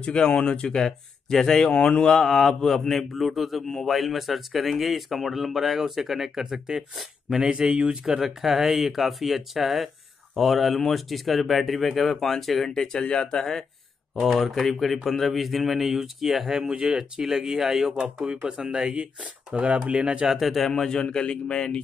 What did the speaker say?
चुका है, ऑन हो चुका है। जैसा ही ऑन हुआ आप अपने ब्लूटूथ मोबाइल में सर्च करेंगे, इसका मॉडल नंबर आएगा, उससे कनेक्ट कर सकते हैं। मैंने इसे यूज कर रखा है, ये काफ़ी अच्छा है और ऑलमोस्ट इसका जो बैटरी बैकअप है 5-6 घंटे चल जाता है और करीब करीब 15-20 दिन मैंने यूज किया है, मुझे अच्छी लगी है। I hope आपको भी पसंद आएगी। तो अगर आप लेना चाहते हैं तो अमेज़न का लिंक मैं नीचे।